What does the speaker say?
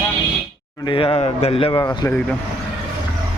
म्हणजे या गल्ल्या बघा कसल्या एकदम.